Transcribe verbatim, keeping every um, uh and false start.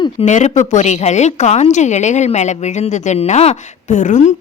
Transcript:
நெருப்பு பொறிகள் காஞ்ச இலைகள் மேல விழுந்ததுன்னா பெரும்.